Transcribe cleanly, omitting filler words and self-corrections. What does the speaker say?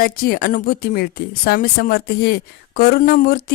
ची अनुभूती मिळते. स्वामी समर्थ हे करुणामूर्ती.